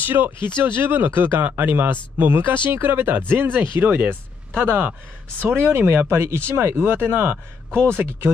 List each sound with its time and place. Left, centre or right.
0.0 s speech: right
5.4 s speech: right
7.9 s speech: right